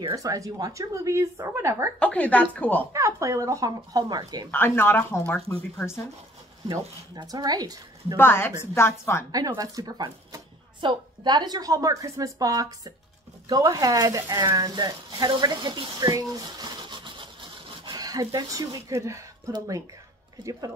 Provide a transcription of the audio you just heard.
Here, so as you watch your movies or whatever. Okay, that's cool. Yeah, play a little Hallmark game. I'm not a Hallmark movie person. Nope, that's all right. No, but that's fun. I know, that's super fun. So that is your Hallmark Christmas box. Go ahead and head over to Hippie Strings. I bet you we could put a link. Could you put a